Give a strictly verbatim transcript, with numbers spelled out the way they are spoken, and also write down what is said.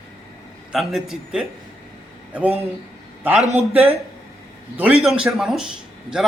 তার নেতৃত্বে, এবং তার মধ্যে দলিত অংশের মানুষ যারা।